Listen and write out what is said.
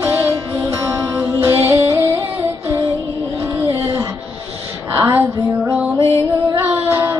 Yeah. I've been roaming around.